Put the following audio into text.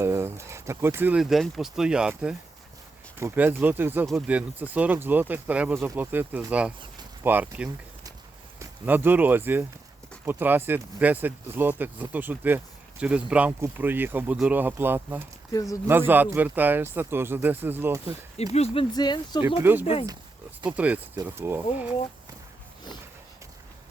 Тако цілий день постояти по 5 злотих за годину. Це 40 злотих треба заплатити за паркінг. На дорозі по трасі 10 злотих за те, що ти через брамку проїхав, бо дорога платна. Через одну і Назад другу. вертаєшся, теж 10 злотих. І плюс бензин, 100 злотих І плюс в день. 130 я рахував. Ого.